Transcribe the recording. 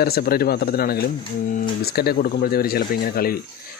വേറെ സെപ്പറേറ്റ് പാത്രത്തിലാണെങ്കിലും ബിസ്ക്കറ്റൊക്കെ കൊടുക്കുമ്പോഴത്തേക്ക് അവർ ചിലപ്പോൾ ഇങ്ങനെ കളി.